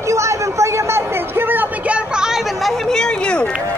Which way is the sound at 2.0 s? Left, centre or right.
Centre.